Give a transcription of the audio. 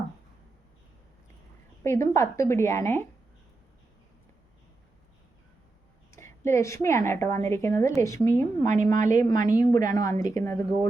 അപ്പോൾ ഇതും 10 പിടിയാണേ. ഇത് ലക്ഷ്മിയാണ് കേട്ടോ വന്നിരിക്കുന്നത്. ലക്ഷ്മിയും മണിമാലയും മണിയും കൂടെയാണ് വന്നിരിക്കുന്നത്. ഗോൾഡ്.